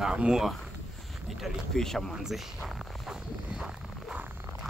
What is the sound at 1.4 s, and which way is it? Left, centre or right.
Speech, centre.